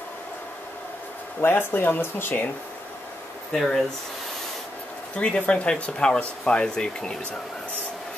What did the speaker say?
Lastly, on this machine, there is three different types of power supplies that you can use on this.